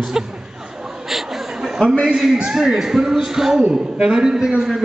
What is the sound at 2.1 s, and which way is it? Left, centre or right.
A man's voice, centre.